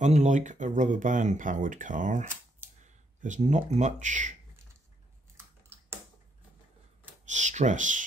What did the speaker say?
Unlike a rubber band powered car, there's not much stress.